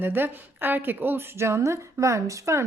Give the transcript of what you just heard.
De erkek oluşacağını vermiş.